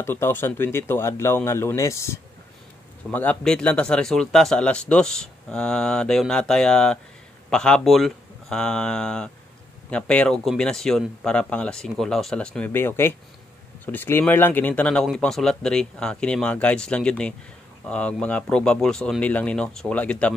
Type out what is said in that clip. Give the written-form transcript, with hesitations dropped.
2022, adlaw nga Lunes. So mag-update lang ta sa resulta sa alas 2. Dayon natay pahabol nga pair og kombinasyon para pang alas 5 laos sa alas 9, okay? So disclaimer lang, kining tanan akong ipangsulat diri, kini mga guides lang gyud ni, mga probables only lang ni, no. So wala gyud ta.